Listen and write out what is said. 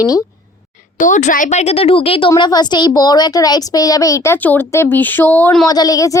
তো ড্রাই পার্কে তো ঢুকেই তোমরা ফার্স্টে এই বড় একটা রাইডস পেয়ে যাবে। এটা চড়তে ভীষণ মজা লেগেছে।